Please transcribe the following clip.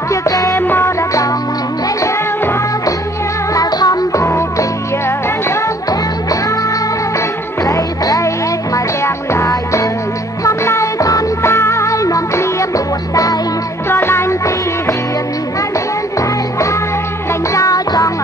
ជាគេមរតកដែលខំពូពៀស្រីស្រីខ្មែរទាំងឡាយអើយ កំឡៃកនតាយនាំគ្នាពួតដៃស្រឡាញ់ទីហ៊ានដេញចោលចង់។